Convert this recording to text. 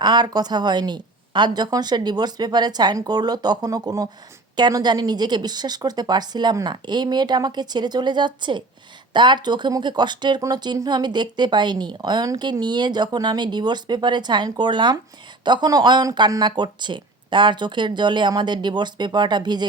আর কথা হয়নি। আজ যখন সে ডিভোর্স পেপারে সাইন করলো তখনও কেন জানি নিজেকে বিশ্বাস করতে পারছিলাম না, এই মেয়েটা আমাকে ছেড়ে চলে যাচ্ছে। তার চোখে মুখে কষ্টের কোনো চিহ্ন আমি দেখতে পাইনি। অয়নকে নিয়ে যখন আমি ডিভোর্স পেপারে সাইন করলাম তখনও অয়ন কান্না করছে। তার চোখের জলে আমাদের ডিভোর্স পেপারটা ভিজে।